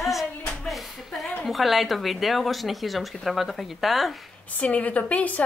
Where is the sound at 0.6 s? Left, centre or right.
Centre.